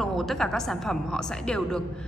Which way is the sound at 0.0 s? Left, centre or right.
Centre.